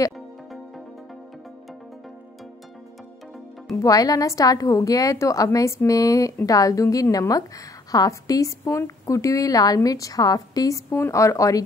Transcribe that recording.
Boil आना start हो गया है, तो अब मैं इसमें डाल दूंगी नमक हाफ टी स्पून, कुटी हुई लाल मिर्च हाफ टी स्पून और।